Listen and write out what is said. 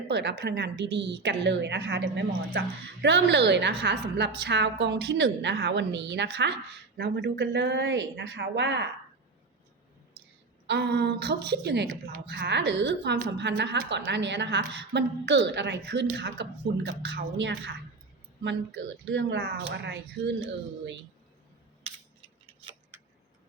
เปิดรับพลังงานดีๆ กันเลยนะคะ เดี๋ยวแม่หมอจะเริ่มเลยนะคะสำหรับชาวกองที่1นะคะ วันนี้นะคะ เรามาดูกันเลยนะคะว่าเขาคิดยังไงกับเราคะหรือความสัมพันธ์นะคะ ก่อนหน้านี้นะคะ มันเกิดอะไรขึ้นคะกับคุณกับเขาเนี่ยค่ะ มันเกิดเรื่องราวอะไรขึ้นเอ่ย